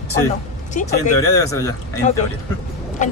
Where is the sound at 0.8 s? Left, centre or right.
Centre.